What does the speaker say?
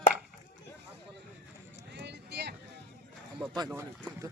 आंबा पहिलवान.